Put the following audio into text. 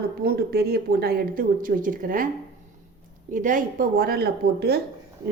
பூண்டு பெரிய பூண்டாக எடுத்து உரித்து வச்சுருக்கிறேன். இதை இப்போ உரலில் போட்டு.